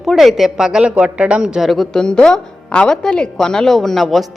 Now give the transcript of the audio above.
ఎప్పుడైతే పగలగొట్టడం జరుగుతుందో అవతలి కొనలో ఉన్న వస్తువు.